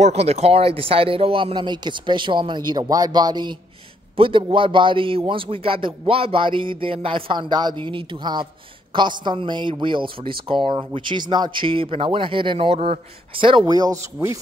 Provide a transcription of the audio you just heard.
Work on the car, I decided, oh, I'm gonna make it special. I'm gonna get a Widebody. Put the wide body. Once we got the wide body, then I found out you need to have custom made wheels for this car, which is not cheap. And I went ahead and ordered a set of wheels. We